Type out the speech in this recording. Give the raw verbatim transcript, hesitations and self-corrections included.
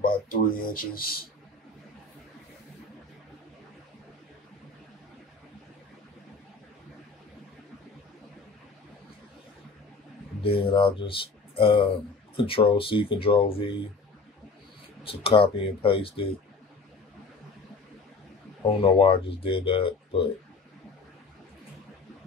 About three inches. Then I'll just um, Control C, Control V to copy and paste it. I don't know why I just did that, but.